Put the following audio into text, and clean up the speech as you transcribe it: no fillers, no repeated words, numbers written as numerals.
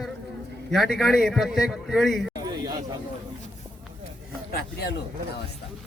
या ठिकाणी प्रत्येक वेळी रात्री आलो 10 वाजता.